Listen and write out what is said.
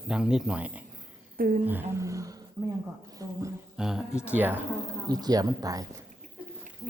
ดังนิดหน่อย ตื่นอันไม่ยังเกาะตรง อีเกีย อีเกียมันตาย